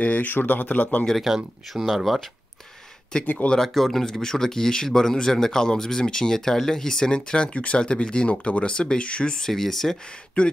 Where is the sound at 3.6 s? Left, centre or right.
Centre.